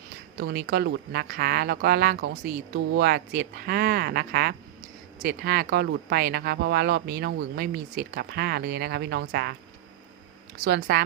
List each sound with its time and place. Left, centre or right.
0.3 s speech: right
10.6 s speech: right